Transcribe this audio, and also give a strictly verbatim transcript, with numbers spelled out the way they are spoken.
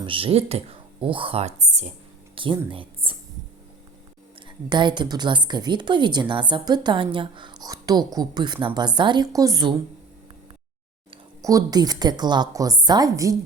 Жити у хатці. Кінець. Дайте, будь ласка, відповіді на запитання. Хто купив на базарі козу? Куди втекла коза від